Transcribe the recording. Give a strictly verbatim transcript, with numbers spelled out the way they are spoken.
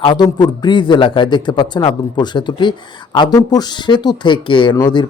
Adampur bridge এলাকায়। দেখতে পাচ্ছেন আদমপুর সেতুটি। আদমপুর সেতু থেকে নদীর।